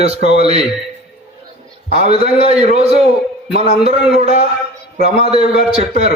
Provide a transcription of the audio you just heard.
చేసుకోవాలి. ఆ విధంగా ఈరోజు మనందరం కూడా రమాదేవి గారు చెప్పారు.